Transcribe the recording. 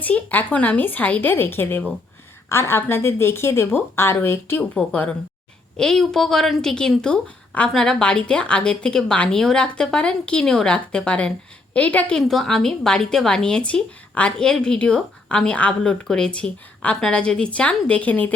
এখন আমি সাইডে রেখে দেব আর আপনাদের দেখিয়ে দেব আরও একটি উপকরণ। এই উপকরণটি কিন্তু আপনারা বাড়িতে আগের থেকে বানিয়েও রাখতে পারেন, কিনেও রাখতে পারেন। এইটা কিন্তু আমি বাড়িতে বানিয়েছি আর এর ভিডিও আমি আপলোড করেছি, আপনারা যদি চান দেখে নিতে।